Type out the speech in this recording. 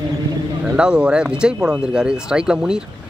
ரெண்டாவது ஓவரை விஜய் போட வந்திருக்காரு. ஸ்ட்ரைக்கில் முனீர்.